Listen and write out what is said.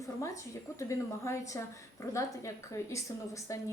Інформацію, яку тобі намагаються продати як істину в останній.